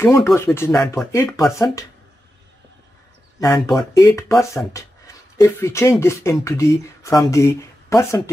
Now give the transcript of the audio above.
Given to us, which is 9.8%. 9.8%. If we change this into the from the percentage.